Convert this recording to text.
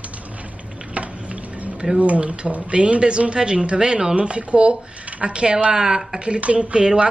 Pronto, ó, bem besuntadinho, tá vendo? Ó, não ficou aquele tempero.